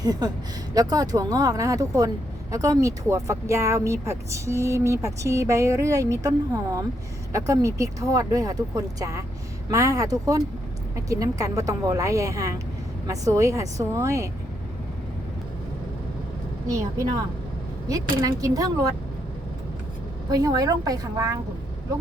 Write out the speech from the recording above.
แล้วก็ถั่วงอกนะคะ ทุกคน แล้วก็มีถั่วฝักยาว มีผักชี มีผักชีใบเลื่อย มีต้นหอม แล้วก็มีพริกทอดด้วยค่ะ ทุกคนจ๋า มาค่ะทุกคน มากินนำกันบ่ต้องเว้าหลายยายห่าง มาโซยค่ะโซย นี่ค่ะพี่น้อง ยายติ๊กนั่งกินเทิงรถ พ่อใหญ่ไหวลงไปข้างล่างพุ้น ลง